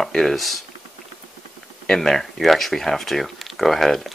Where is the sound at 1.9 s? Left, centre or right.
Centre.